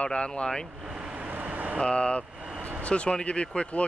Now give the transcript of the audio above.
Out online. So just want to give you a quick look.